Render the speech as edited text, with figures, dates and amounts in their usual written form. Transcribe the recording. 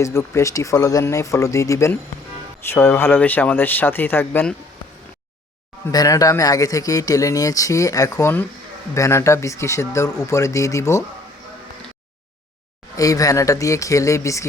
Facebook পেজটি follow দেন নাই, follow দিয়ে দিবেন। সবাই ভালোবেসে আমাদের সাথেই থাকবেন। ভেনাটা আমি আগে থেকেই টেলে নিয়েছি। এখন ভেনাটা বিস্কিট সেদ্ধর উপরে দিয়ে দিব। এই ভেনাটা দিয়ে খেলে বিস্কিট।